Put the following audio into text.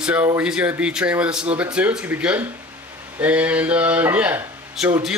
So he's gonna be training with us a little bit too. It's gonna be good. And yeah, so D.